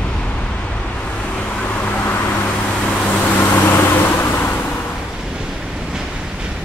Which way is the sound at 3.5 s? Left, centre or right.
Left.